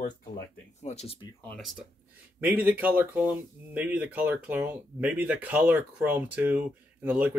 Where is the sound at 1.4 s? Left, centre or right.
Centre.